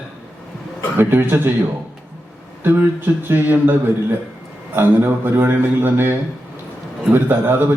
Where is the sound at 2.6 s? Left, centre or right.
Right.